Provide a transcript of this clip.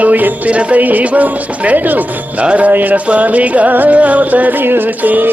ఎత్తిన దైవం నేడు నారాయణ స్వామిగా అవతరించే.